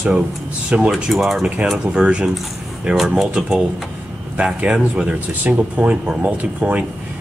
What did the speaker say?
So similar to our mechanical version, there are multiple back ends, whether it's a single point or a multi-point.